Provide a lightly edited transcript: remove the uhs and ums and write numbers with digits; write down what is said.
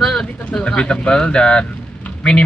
Lebih tebel. Lebih tebal dan minim.